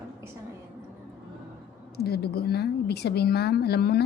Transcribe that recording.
Isang ayan. Dudugo na. Ibig sabihin, ma'am, alam mo na.